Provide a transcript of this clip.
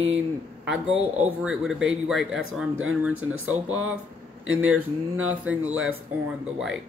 I go over it with a baby wipe after I'm done rinsing the soap off, and there's nothing left on the wipe.